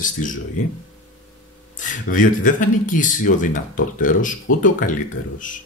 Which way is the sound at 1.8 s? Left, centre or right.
Left.